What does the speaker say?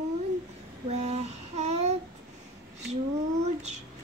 واحد، جوج.